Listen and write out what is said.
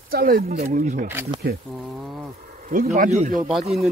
잘라야 된다고, 여기서. 이렇게. 아. 여기 마디. 여기 마디 있는.